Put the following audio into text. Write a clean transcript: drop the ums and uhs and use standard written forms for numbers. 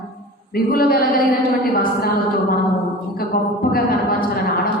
మిగులు వెలగలిగినటువంటి వస్త్రాలతో మనము ఇంకా గొప్పగా కనపరచాలని.